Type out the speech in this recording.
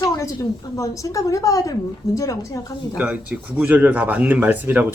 차원에서 좀 한번 생각을 해봐야 될 문제라고 생각합니다. 그러니까 이제 구구절절 다 맞는 말씀이라고.